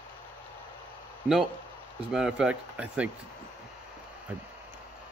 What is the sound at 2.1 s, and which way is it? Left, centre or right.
Speech, centre.